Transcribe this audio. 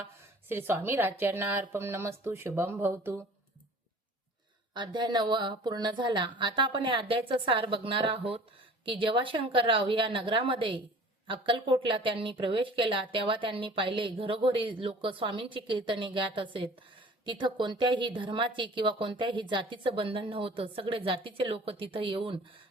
श्री स्वामी राचरणार्पण नमस्तु. शुभम भवतु. अध्याय 9 पूर्ण झाला. आता आपण या अध्यायाचं सार बघणार आहोत की जेव्हा शंकरराव या नगरामध्ये अक्कलकोटला त्यांनी प्रवेश केला, तेव्हा त्यांनी पाहिले घरोघरी लोक स्वामींची कीर्तने गात असेत. तिथं कोणत्याही धर्माची किंवा कोणत्याही जातीचं बंधन नव्हतं. सगळे जातीचे लोक तिथं येऊन.